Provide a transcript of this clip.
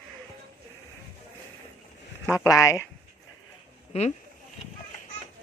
มักหลาย หืม